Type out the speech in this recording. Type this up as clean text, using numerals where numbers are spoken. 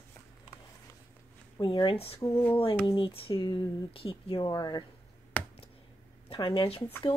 When you're in school and you need to keep your time management skills.